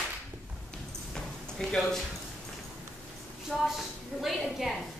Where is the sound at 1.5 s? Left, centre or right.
Centre.